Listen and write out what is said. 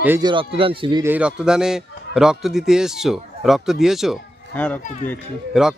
এই যে রক্তদান শিবির, এই রক্তদানে রক্ত দিতে এসছো, রক্ত দিয়েছো? হ্যাঁ, রক্ত দিয়েছি। রক্ত।